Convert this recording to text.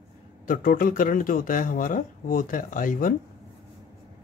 तो total current जो होता है हमारा वो होता है I1।